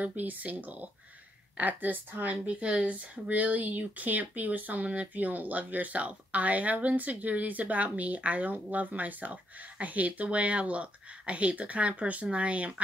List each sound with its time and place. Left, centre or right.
0.0 s speech: right